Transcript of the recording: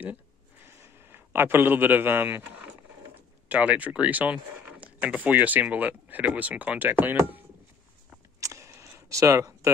I put a little bit of dielectric grease on, and before you assemble it, hit it with some contact cleaner. So the